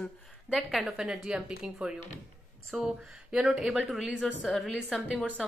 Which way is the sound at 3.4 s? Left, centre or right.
Centre.